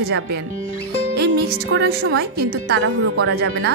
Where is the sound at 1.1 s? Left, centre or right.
Right.